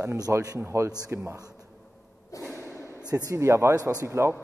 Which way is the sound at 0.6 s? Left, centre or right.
Right.